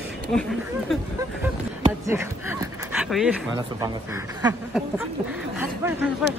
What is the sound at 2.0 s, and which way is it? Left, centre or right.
Speech, centre.